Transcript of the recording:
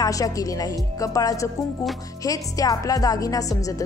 आशा केली नाही. कपाळाचं कुंकू हेच त्या आपला दागिना समजत.